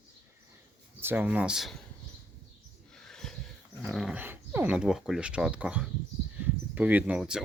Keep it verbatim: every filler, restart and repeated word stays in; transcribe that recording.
Це у нас е, ну, на двох коліщатках. Відповідно, оце.